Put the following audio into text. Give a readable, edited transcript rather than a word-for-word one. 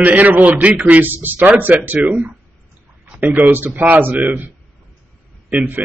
The interval of decrease starts at 2 and goes to positive infinity.